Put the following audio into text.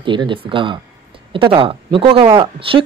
ているんですが、ただ、向こう側、中